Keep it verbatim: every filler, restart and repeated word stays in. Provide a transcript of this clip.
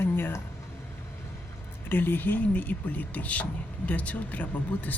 Релігійні і політичні. Для цього треба бути.